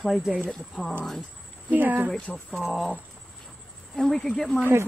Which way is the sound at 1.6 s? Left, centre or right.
Right.